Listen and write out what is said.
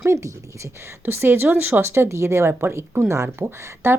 দিয়ে দিয়েছি। তো সেজওয়ান সসটা দিয়ে দেওয়ার পর একটু নাড়বো। তারপর।